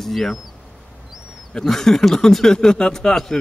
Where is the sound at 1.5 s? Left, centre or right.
Centre.